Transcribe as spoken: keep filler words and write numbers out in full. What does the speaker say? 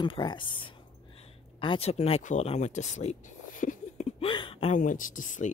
Compress. I took NyQuil and I went to sleep. I went to sleep.